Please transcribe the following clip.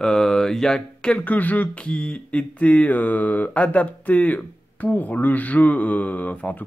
Il y a quelques jeux qui étaient adaptés pour le jeu, enfin en tout